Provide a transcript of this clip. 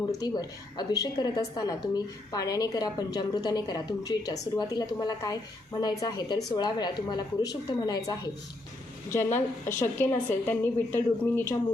मूर्तीवर अभिषेक करत असताना तुम्ही पाण्याने करा, पंचामृताने करा, तुमची इच्छा. सुरुवातीला तुम्हाला काय म्हणायचं आहे तर 16 वेळा तुम्हाला पुरुषसूक्त म्हणायचं आहे. ज्यांना शक्य नसेल त्यांनी विठ्ठल रुक्मिणीच्या.